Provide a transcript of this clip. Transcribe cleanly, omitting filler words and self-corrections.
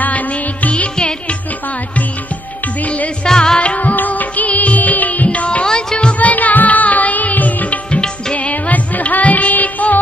लाने की कैतिक पाती, बिल सारू की नौज बनाई। जैवत हरि को।